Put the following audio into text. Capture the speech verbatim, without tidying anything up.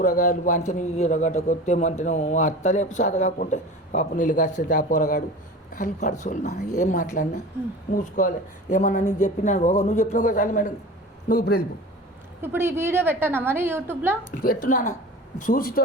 కూరగాయలు మంచిని ఎర్రగడ్డ కొత్తేమంటే అత్తలేకు సాత కాకుంటే పాప నీళ్ళు కాస్తే ఆ పోరగాడు వాళ్ళు పడుసోళ్ళు నాన్న ఏం మాట్లాడినా మూసుకోవాలి. ఏమన్నా నీకు చెప్పినా ఓ నువ్వు చెప్పినావు కదా చాలు మేడం, నువ్వు ఇప్పుడు వెళ్ళిపో. ఇప్పుడు ఈ వీడియో పెట్టానా మరి యూట్యూబ్లో? పెట్టు నాన్న, చూసి.